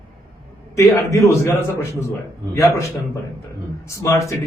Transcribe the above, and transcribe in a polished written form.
ते अगदी रोजगाराचा प्रश्न जो आहे या प्रश्नांपर्यंत, स्मार्ट सिटी.